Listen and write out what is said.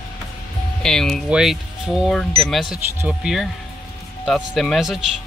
And wait for the message to appear. That's the message.